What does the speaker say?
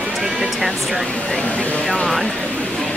To take the test or anything, thank God.